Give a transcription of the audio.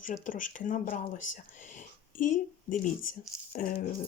Вже трошки набралося. І дивіться,